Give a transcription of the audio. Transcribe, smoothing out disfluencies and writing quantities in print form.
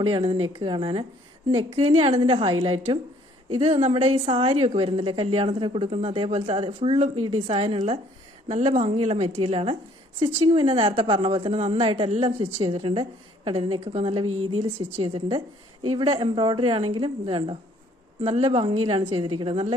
പൊളിയാണ് ഇത് നെക്ക് കാണാൻ. നെക്ക് തന്നെയാണ് ഇതിന്റെ ഹൈലൈറ്റും. ഇത് നമ്മുടെ ഈ സാരിയൊക്കെ വരുന്നില്ലേ കല്യാണത്തിന് കൊടുക്കുന്ന അതേപോലത്തെ അത് ഫുള്ളും ഈ ഡിസൈനുള്ള നല്ല ഭംഗിയുള്ള മെറ്റീരിയലാണ്. സ്റ്റിച്ചിങ് പിന്നെ നേരത്തെ പറഞ്ഞ പോലെ തന്നെ നന്നായിട്ടെല്ലാം സ്റ്റിച്ച് ചെയ്തിട്ടുണ്ട്. കണ്ടില്ലേ, നെക്കൊക്കെ നല്ല വീതിയിൽ സ്റ്റിച്ച് ചെയ്തിട്ടുണ്ട്. ഇവിടെ എംബ്രോയ്ഡറി ആണെങ്കിലും ഇത് കണ്ടോ, നല്ല ഭംഗിയിലാണ് ചെയ്തിരിക്കുന്നത്. നല്ല